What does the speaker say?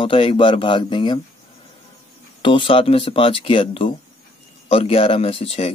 होता है, एक बार भाग देंगे हम, तो 7 में से 5 किया 2 और 11 में से 6।